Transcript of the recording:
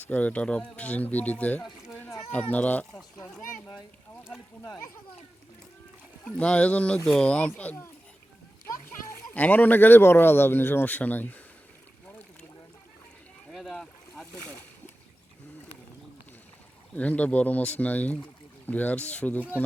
এটা রব ফিশিং বিডিতে আপনারা না, এজন্যই তো আমার অনেক গেলেই বড় হওয়া যাবে না, সমস্যা নাই। এখানটা বড় মাছ নাই বিহার, শুধু।